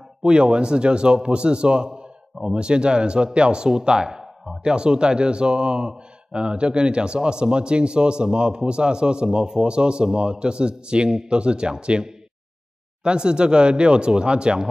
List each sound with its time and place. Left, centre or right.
0.2 s speech: right